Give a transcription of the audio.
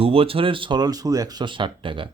2 বছরের সরল সুদ 160 টাকা।